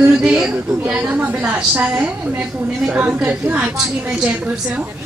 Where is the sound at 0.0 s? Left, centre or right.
Centre.